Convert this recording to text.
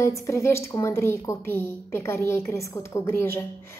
Îți privești cu mândrie copiii pe care i-ai crescut cu grijă.